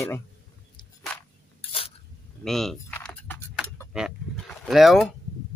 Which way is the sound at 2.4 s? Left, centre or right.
Centre.